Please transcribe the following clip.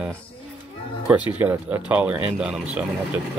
Of course, he's got a taller end on him, so I'm gonna have to.